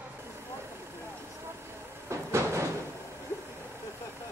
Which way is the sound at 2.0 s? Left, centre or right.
Right.